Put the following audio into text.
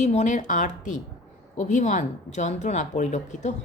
মনের আর্তি, অভিমান, যন্ত্রণা পরিলক্ষিত।